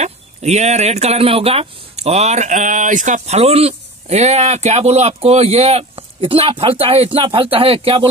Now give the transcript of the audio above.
ये red colour में होगा। और इसका फलून ये क्या बोलो आपको, ये इतना फलता है, इतना फलता है, क्या बोलो।